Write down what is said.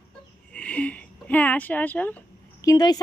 হ্যাঁ আসো আসো, কিন্তু ওই।